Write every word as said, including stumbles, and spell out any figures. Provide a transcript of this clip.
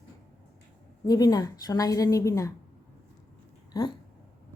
নিবি না সোনা হিরে, নিবি না? হ্যাঁ।